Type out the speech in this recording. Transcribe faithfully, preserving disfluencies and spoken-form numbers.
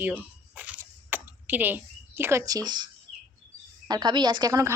কিরে, কি করছিস? আর খাবি? আজকে এখনো।